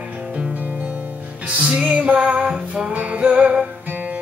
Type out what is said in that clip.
to see my father.